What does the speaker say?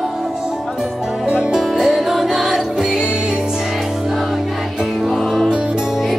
Θέλω να έρθεις έστω για λίγο.